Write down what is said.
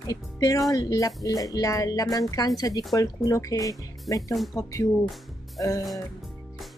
E però la mancanza di qualcuno che metta un po' più